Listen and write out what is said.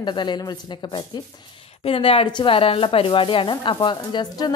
എന്റെ തലയിലും വെളിച്ചെണ്ണയൊക്കെ പറ്റി. പിന്നെ എന്താ അടിച്ച് വരാനുള്ള പരിപാടിയാണ്. അപ്പോൾ ജസ്റ്റ് ഒന്ന്.